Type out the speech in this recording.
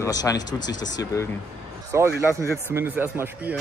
Wahrscheinlich tut sich das hier bilden. So, sie lassen es jetzt zumindest erstmal spielen.